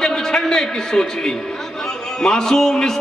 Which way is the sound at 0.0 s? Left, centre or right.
Centre.